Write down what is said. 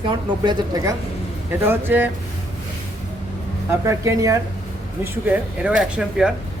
Discount 90,000 টাকা। এটা হচ্ছে আপনার কেনিয়ার মিশুকের, এটাও 100 এম্পিয়ার।